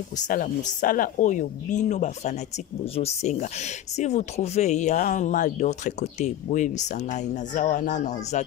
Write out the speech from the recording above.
Kosala mosala oyo bino bafanatike bozosenga. Si vous trouvez ya un mal d'autre côté, boyebisa ngai, naza wana, naza.